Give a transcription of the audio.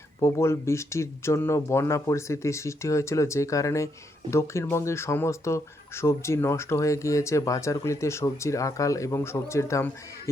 প্রবল বৃষ্টির জন্য বন্যা পরিস্থিতির সৃষ্টি হয়েছিল, যে কারণে দক্ষিণবঙ্গের সমস্ত সবজি নষ্ট হয়ে গিয়েছে। বাজারগুলিতে সবজির আকাল এবং সবজির দাম।